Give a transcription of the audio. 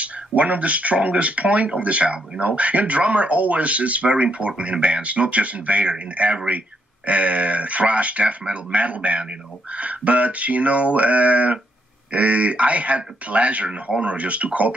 One of the strongest point of this album, you know. And drummer always is very important in bands, not just in Vader, in every thrash, death metal, metal band, you know. But, you know, I had the pleasure and honor just to cooperate.